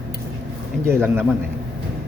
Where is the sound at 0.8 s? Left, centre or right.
Centre.